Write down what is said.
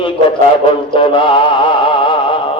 কথা বলতো না।